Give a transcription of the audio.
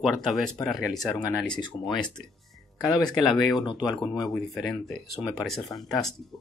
Cuarta vez para realizar un análisis como este. Cada vez que la veo noto algo nuevo y diferente, eso me parece fantástico.